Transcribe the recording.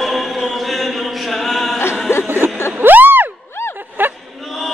Woo!